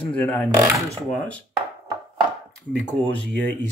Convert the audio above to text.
That I noticed was because here is